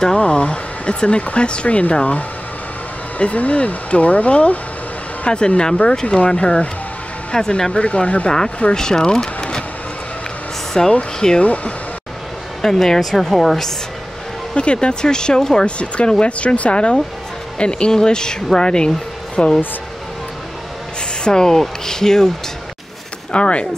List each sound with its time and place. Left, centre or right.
0.2 s speech: left
3.2 s speech: left
5.2 s speech: left
7.3 s a woman's voice: centre
7.8 s speech: left
8.7 s speech: centre
10.7 s a woman's voice: centre
11.4 s speech: left
12.6 s a woman's voice: centre
14.5 s speech: left
21.2 s a woman's voice: centre
23.3 s speech: left